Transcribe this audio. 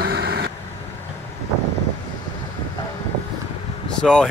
So